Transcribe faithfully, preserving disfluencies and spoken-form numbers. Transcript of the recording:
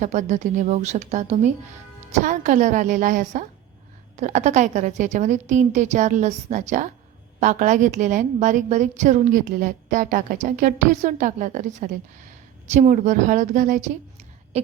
पद्धतीने बघू शकता तुम्ही, छान कलर आलेला आहे असा. तर आता काय करायचं, याच्यामध्ये तीन ते चार लसणाच्या पाकळ्या घेतलेल्या आहेत, बारीक बारीक चिरून घेतलेल्या आहेत, त्या टाकायच्या किंवा ठेचून टाकल्या तरी चालेल. चिमूटभर हळद घालायची. एक.